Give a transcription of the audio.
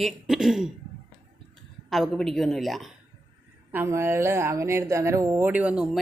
അവൾക്ക് പിടിക്കുകയൊന്നുമില്ല. നമ്മൾ അവനെ എടുത്ത് അന്നേരം ഓടി വന്ന് ഉമ്മ.